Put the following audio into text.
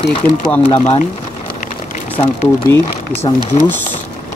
Chicken po ang laman, isang tubig, isang juice.